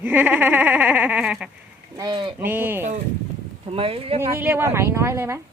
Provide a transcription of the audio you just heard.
นี่ ทำไม นี่เรียกว่าไหมน้อยเลยไหม